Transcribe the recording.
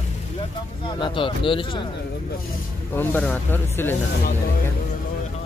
Motor 03 11 motor usulini qilingan ekan.